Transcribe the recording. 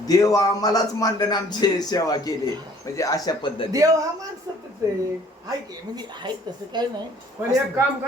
देव आम्हालाच मानलं ना, आमची सेवा केली, म्हणजे अशा पद्धती. देव हा माणसातच आहे, हाय की, म्हणजे हाय तसं काही नाही. पण एक काम.